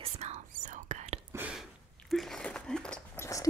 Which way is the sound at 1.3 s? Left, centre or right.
Right.